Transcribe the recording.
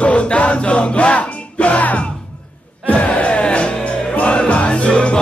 딴 거야.